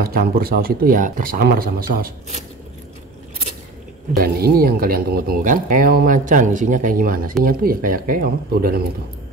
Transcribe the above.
Campur saus itu ya tersamar sama saus. Dan ini yang kalian tunggu-tunggu kan, keong macan isinya kayak gimana? Isinya tuh ya kayak keong tuh dalamnya tuh.